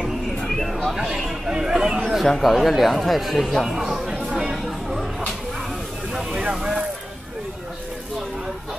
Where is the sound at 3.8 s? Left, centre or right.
Centre.